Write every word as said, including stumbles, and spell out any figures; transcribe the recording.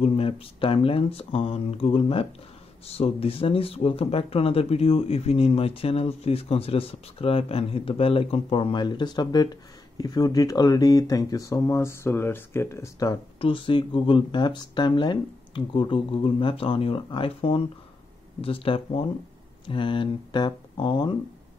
Google Maps timelines on Google Maps. So this is Anis, welcome back to another video. If you need my channel, please consider subscribe and hit the bell icon for my latest update. If you did already, thank you so much. So let's get started. To see Google Maps timeline, go to Google Maps on your iPhone, just tap on and tap on.